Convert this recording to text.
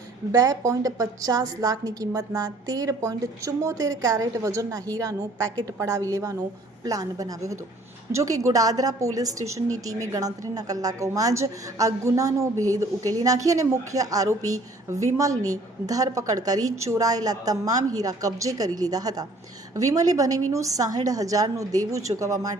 2.50 લાખની કિંમતના 13.74 કેરેટ વજનના હીરાનું પેકેટ પડાવી લેવાનો પ્લાન બનાવ્યો હતો. જો કે ગોડાદરા પોલીસ સ્ટેશનની ટીમે ગણતરીના કલાકોમાં જ આ ગુનાનો ભેદ ઉકેલી નાખી અને મુખ્ય આરોપી વિમલની ધરપકડ કરી ચોરાયેલા તમામ હીરા કબજે કરી લીધા હતા. વિમલે બનેવીનું 60,000નું દેવું ચૂકવવા માટે.